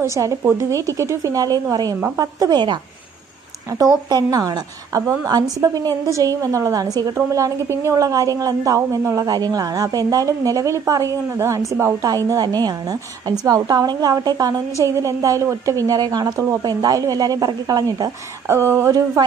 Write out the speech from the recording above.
വെച്ചാൽ പൊതുവേ ticket to finale എന്ന് പറയുമ്പം 10 പേരാണ്, ടോപ്പ് 10 ആണ്. അപ്പം അൻസിബ പിന്നെ എന്ത് ചെയ്യും എന്നുള്ളതാണ്. സീക്രട്ട് റൂമിലാണെങ്കിൽ പിന്നെയുള്ള കാര്യങ്ങൾ എന്താവും എന്നുള്ള കാര്യങ്ങളാണ്. അപ്പോൾ എന്തായാലും നിലവിൽ ഇപ്പോൾ അറിയുന്നത് അൻസിബ ഔട്ടായെന്ന് തന്നെയാണ്. അൻസിബ ഔട്ടാവണമെങ്കിൽ ആവട്ടെ, കാരണം എന്ന് ചെയ്തിൽ എന്തായാലും ഒറ്റ വിന്നറെ കാണത്തുള്ളൂ. അപ്പോൾ എന്തായാലും എല്ലാവരെയും പറക്കി കളഞ്ഞിട്ട് ഒരു